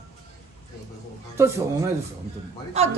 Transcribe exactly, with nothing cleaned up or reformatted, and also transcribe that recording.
トシさん同いですよ、本当に。あ。